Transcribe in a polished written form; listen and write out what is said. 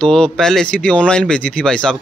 तो पहले सीधी ऑनलाइन भेजी थी भाई साहब।